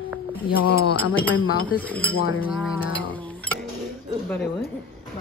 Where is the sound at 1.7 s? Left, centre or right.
Centre.